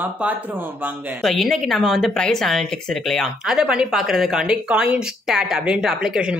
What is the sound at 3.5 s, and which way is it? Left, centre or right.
A woman's voice, centre.